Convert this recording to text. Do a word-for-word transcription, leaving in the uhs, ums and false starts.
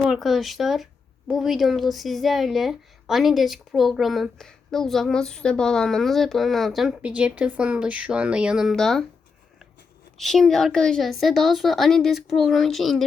Arkadaşlar, bu videomuzda sizlerle AnyDesk programında uzak masaüstüne bağlanmanızı yapalım alacağım. Bir cep telefonum da şu anda yanımda. Şimdi arkadaşlar, size daha sonra AnyDesk programı için indir.